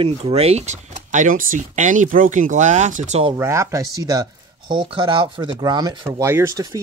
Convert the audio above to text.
Great. I don't see any broken glass. It's all wrapped. I see the hole cut out for the grommet for wires to feed.